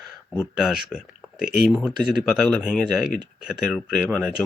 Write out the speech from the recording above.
ভুট্টা আসবে। তো এই মুহূর্তে যদি পাতাগুলো ভেঙে যায় ক্ষেতের উপরে, মানে।